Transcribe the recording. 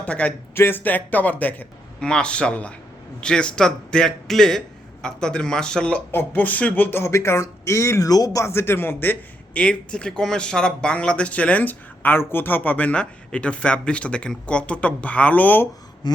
টাকায় ড্রেসটা একটা বার দেখেন, মাশাল্লাহ। ড্রেসটা দেখলে আপনাদের মাশাল্লাহ অবশ্যই বলতে হবে, কারণ এই লো বাজেটের মধ্যে এর থেকে কমে সারা বাংলাদেশ চ্যালেঞ্জ আর কোথাও পাবেন না। এটার ফ্যাব্রিক্সটা দেখেন কতটা ভালো।